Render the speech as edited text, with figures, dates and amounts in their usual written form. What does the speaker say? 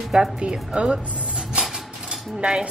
Got the oats nice.